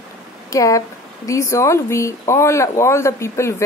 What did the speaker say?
Cap. These all the people.